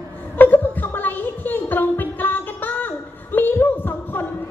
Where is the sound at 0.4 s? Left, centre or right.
Left.